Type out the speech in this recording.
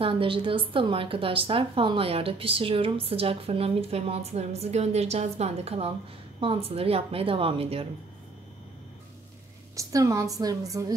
Derecede ısıtalım arkadaşlar. Fanlı ayarda pişiriyorum. Sıcak fırına milföy mantılarımızı göndereceğiz. Ben de kalan mantıları yapmaya devam ediyorum. Çıtır mantılarımızın